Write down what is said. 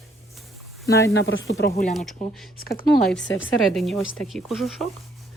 Навіть на просту прогуляночку скакнула і все. Всередині ось такий кожушок.